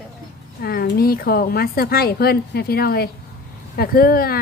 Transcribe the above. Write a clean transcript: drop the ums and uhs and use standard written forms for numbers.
มีของมาเซอร์ไพรส์เพิ่นให้พี่น้องเลย ก็คือ